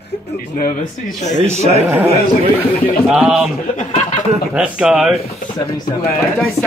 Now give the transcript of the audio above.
He's nervous. He's shaking. He's shaking. Let's go. 77.